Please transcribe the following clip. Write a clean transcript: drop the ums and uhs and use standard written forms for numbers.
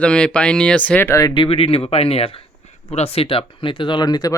আমি এই pioneer set আর এই ডিভিডি নিব, পাইওনিয়ার পুরো সেট আপ নিতে চলো, নিতে পারি।